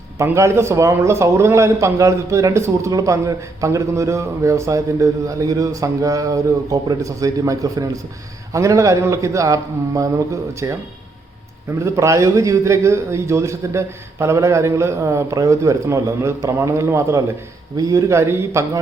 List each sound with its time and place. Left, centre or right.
0.3 s a man's voice: right
11.8 s a man's voice: right